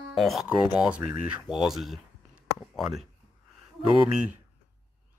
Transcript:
On recommence, oui, vas-y. Allez. Domi.